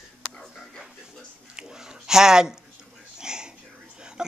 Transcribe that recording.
Had.